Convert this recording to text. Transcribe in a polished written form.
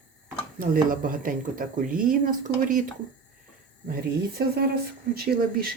Налила багатенько так олії на сковорідку. Нагріється зараз, включила більше.